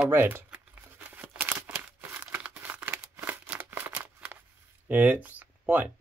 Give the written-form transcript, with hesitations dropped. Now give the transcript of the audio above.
Red. It's white.